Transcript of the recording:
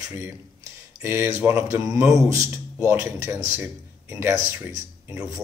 Is one of the most water-intensive industries in the world.